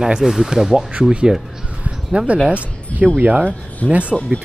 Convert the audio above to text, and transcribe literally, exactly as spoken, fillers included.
Nice if we could have walked through here. Nevertheless, here we are, nestled between.